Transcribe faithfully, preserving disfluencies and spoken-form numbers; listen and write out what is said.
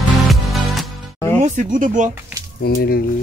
Le mot, c'est bout de bois. On est.